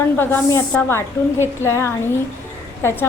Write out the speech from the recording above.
पण बघा, मी आता वाटून घेतलं आहे आणि त्याच्या.